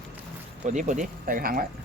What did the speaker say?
ปวดดิปวดดิใส่กระถางไว้